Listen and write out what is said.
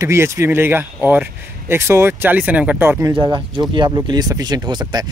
BHP मिलेगा और 140 Nm का टॉर्क मिल जाएगा, जो कि आप लोग के लिए सफिशिएंट हो सकता है।